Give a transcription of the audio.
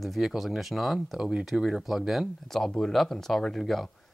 The vehicle's ignition on, the OBD2 reader plugged in, it's all booted up and it's all ready to go.